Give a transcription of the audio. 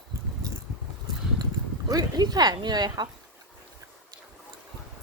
อุ้ยที่แขนมีอะไรครับ